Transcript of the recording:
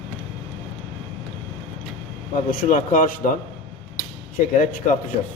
Bakın şuradan karşıdan çekerek çıkartacağız.